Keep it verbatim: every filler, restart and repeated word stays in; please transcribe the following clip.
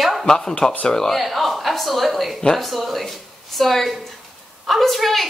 Muffin tops that we like. Yeah, oh, absolutely. Yeah. Absolutely. So I'm just really